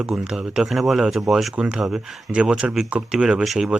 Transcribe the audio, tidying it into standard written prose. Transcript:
গুনতে হবে। তো এখানে বলা হয়েছে বয়স গুনতে হবে, যে বছর বিজ্ঞপ্তি বেরোবে সেই বছর।